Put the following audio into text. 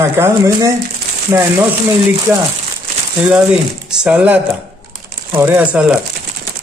Να κάνουμε είναι να ενώσουμε υλικά. Δηλαδή σαλάτα, ωραία σαλάτα.